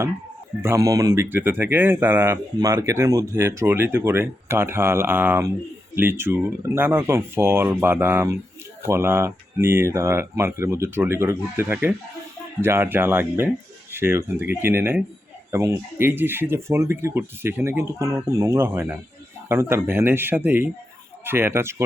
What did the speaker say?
ভ্রাম্যমাণ বিক্রেতা থাকে, তারা মার্কেটের মধ্যে ট্রলিতে করে কাঁঠাল, আম, লিচু, নানা রকম ফল, বাদাম, কলা নিয়ে তারা মার্কেটের মধ্যে ট্রলি করে ঘুরতে থাকে। যার যা লাগবে সে ওখান থেকে কিনে নেয়। এবং এই যে সে যে ফল বিক্রি করতেছে, এখানে কিন্তু কোনো রকম নোংরা হয় না, কারণ তার ভ্যানের সাথেই সে অ্যাটাচ করে।